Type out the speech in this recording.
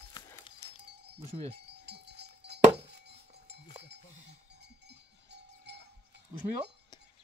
بوش میه. بوش میه؟